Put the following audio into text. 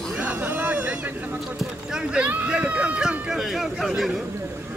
Come, Diego, come, come, come, come, come.